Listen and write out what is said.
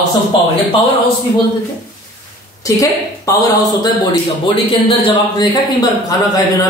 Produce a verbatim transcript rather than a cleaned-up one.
House of power या power house भी बोलते थे, ठीक है। पावर हाउस होता है बॉडी का। बॉडी के अंदर जब आपने देखा कई बार खाना खाए बिना।